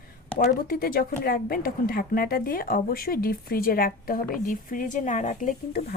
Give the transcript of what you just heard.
পরবর্তীতে যখন রাখবেন তখন ঢাকনাটা দিয়ে অবশ্যই ডিপ ফ্রিজে রাখতে হবে। ডিপ ফ্রিজে না রাখলে কিন্তু